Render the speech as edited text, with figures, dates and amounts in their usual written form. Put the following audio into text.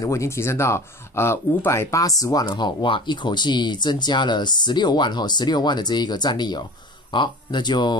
我已经提升到580万了哈，哇，一口气增加了16万哈，16万的这一个战力哦。好，那就。